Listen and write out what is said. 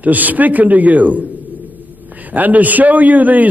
To speak unto you and to show you these.